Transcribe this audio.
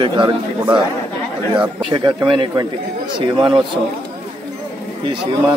కార్యక్రమం కూడా అది ముఖ్య ఘట్టమైనటువంటి సిరిమానోత్సవం. ఈ సిరిమాన